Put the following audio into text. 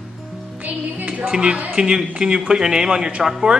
Can you put your name on your chalkboard?